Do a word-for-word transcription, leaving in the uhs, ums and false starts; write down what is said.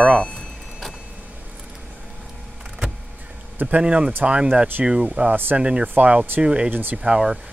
Off. Depending on the time that you uh, send in your file to Agency Power,